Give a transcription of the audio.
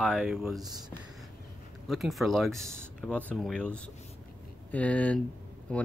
I was looking for lugs. I bought some wheels, and when